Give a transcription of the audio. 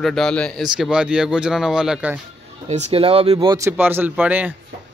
डालें। इसके बाद ये गुजरांवाला का है। इसके अलावा भी बहुत से पार्सल पड़े हैं।